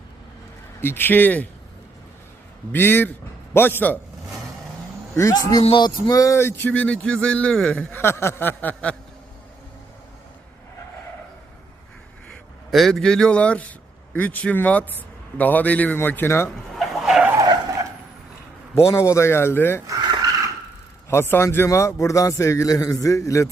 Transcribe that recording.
2, 1, başla. 3000 watt mı 2250 mi? Evet, geliyorlar. 3000 watt. Daha deli bir makine. Bonobo da geldi. Hasancığıma buradan sevgilerimizi iletiyoruz.